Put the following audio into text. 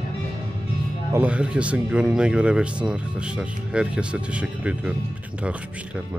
Allah herkesin gönlüne göre versin arkadaşlar. Herkese teşekkür ediyorum. Bütün takipçilerime.